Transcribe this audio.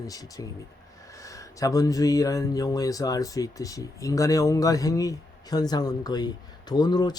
실정입니다. 자본주의라는 용어에서 알 수 있듯이 인간의 온갖 행위, 현상은 거의 돈으로